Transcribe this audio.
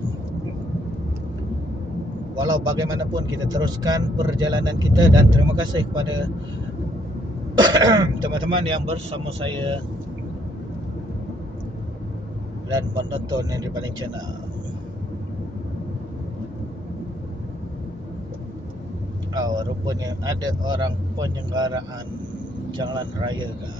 Walau bagaimanapun, kita teruskan perjalanan kita dan terima kasih kepada teman-teman yang bersama saya dan menonton Henry Baling Channel. Oh, rupanya ada orang penyelenggaraan jalan raya.